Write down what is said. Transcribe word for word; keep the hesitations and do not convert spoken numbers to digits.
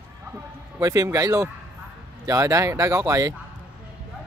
Quay phim gãy luôn. Trời, đá, đá gót hoài vậy.